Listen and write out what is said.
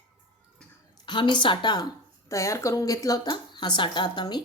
हा मी साटा तयार करून घेतला होता. हा साटा आता मी.